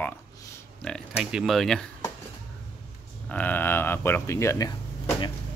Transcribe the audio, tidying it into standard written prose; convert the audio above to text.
Đấy, thanh timer nhé, của lọc tĩnh điện nhé.